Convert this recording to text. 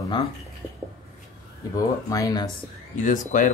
இப்போது மைனஸ் இது ஸ்கொயர்.